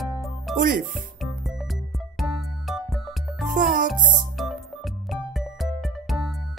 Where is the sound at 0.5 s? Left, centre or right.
Centre.